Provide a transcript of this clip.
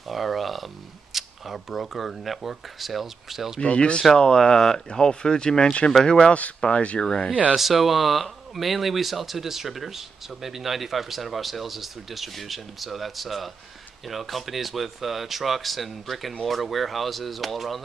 Our broker network, sales brokers. You sell Whole Foods, you mentioned, but who else buys your rice? Yeah, so mainly we sell to distributors. So maybe 95% of our sales is through distribution. So that's companies with trucks and brick and mortar warehouses all around.